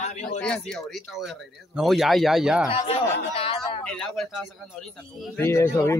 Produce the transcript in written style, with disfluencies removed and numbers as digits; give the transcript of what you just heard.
Sí, ahorita voy de regreso. No, ya. El agua estaba sacando ahorita. Sí, eso vi.